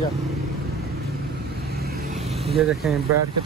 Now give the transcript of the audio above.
ये देखें बैठ के।